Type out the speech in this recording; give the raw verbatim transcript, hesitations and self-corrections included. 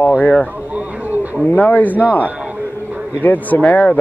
Here. No, he's not. He did some air though.